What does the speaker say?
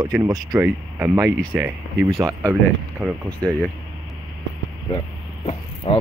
Got to the end of my street, and mate is there. He was like over there, coming across there, yeah. But